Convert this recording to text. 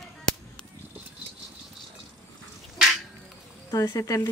ତ ସେ ତେଲ୍।